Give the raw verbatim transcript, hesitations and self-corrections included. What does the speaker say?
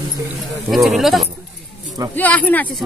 एकचोटि ल त। यो आफ्नो नाची।